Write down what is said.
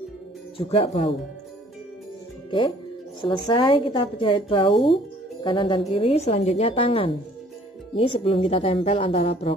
Juga bahu. Oke, selesai kita jahit bahu kanan dan kiri, selanjutnya tangan. Ini sebelum kita tempel antara.